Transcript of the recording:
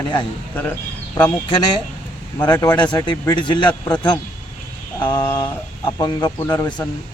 आहे. तर प्रामुख्याने मराठवाड्यासाठी बीड जिल्ह्यात प्रथम अपंग पुनर्वसन.